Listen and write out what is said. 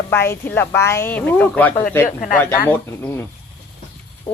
ใบทีละใบ ไม่ต้องไปเปิดเยอะขนาดนั้น กว่าจะหมดนู่น